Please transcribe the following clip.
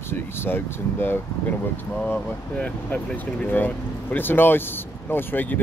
Absolutely soaked, and we're going to work tomorrow, aren't we? Yeah, hopefully it's going to be dry. But it's a nice regular.